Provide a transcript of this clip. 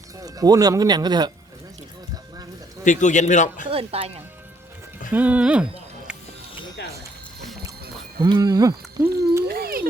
โอ้เนื้อมันก็แน่นก็เถอะ ติดตู้เย็นพี่น้อง เขาเอิ้นปลาหยัง อืมอืม